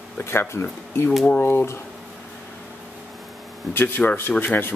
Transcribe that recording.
The Captain of Evil World. Ninjutso Super Transformation.